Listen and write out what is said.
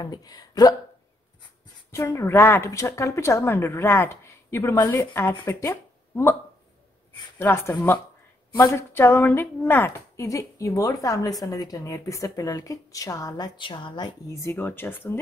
ర చూడండి, ర్యాట్. ఇప్పుడు కలిపి చదవండి, ర్యాట్. ఇప్పుడు మళ్ళీ యాట్ పెట్టి మ రాస్తారు, మ. మళ్ళీ చదవండి, మ్యాట్. ఇది ఈ వర్డ్ ఫ్యామిలీస్ అనేది ఇట్లా నేర్పిస్తే పిల్లలకి చాలా చాలా ఈజీగా వచ్చేస్తుంది.